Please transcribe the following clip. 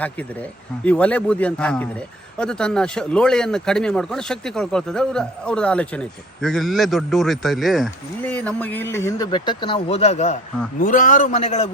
ಹಾಕಿದ್ರೆ, ಈ ಒಲೆ ಬೂದಿ ಅಂತ ಹಾಕಿದ್ರೆ ಅದು ತನ್ನ ಲೋಳೆಯನ್ನು ಕಡಿಮೆ ಮಾಡ್ಕೊಂಡು ಶಕ್ತಿ ಕಳ್ಕೊಳ್ತದೆ. ಅವ್ರ ಆಲೋಚನೆ ಇತ್ತು. ಇವಾಗ ಇಲ್ಲೇ ದೊಡ್ಡ ಊರು ಇತ್ತ ಇಲ್ಲಿ? ಇಲ್ಲಿ ನಮಗೆ ಇಲ್ಲಿ ಹಿಂದೆ ಬೆಟ್ಟಕ್ಕೆ ನಾವು ಹೋದಾಗ ನೂರಾರು ಮನೆಗಳ.